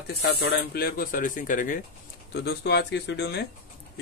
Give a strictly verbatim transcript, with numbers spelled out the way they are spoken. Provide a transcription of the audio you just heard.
साथ ही साथ थोड़ा एम्पलीफायर को सर्विसिंग करेंगे। तो दोस्तों आज की इस वीडियो में।